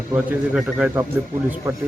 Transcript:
महत्त्वाचे जे घटक आहेत आपले पोलीस पाटील.